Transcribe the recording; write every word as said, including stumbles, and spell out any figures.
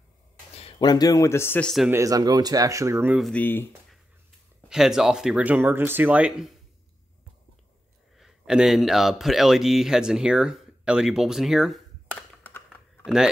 What I'm doing with the system is I'm going to actually remove the heads off the original emergency light and then uh, put L E D heads in here, L E D bulbs in here, and that